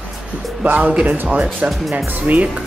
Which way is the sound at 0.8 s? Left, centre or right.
Right.